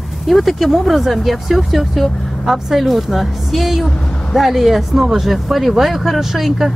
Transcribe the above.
И вот таким образом я все-все-все абсолютно сею. Далее снова же поливаю хорошенько.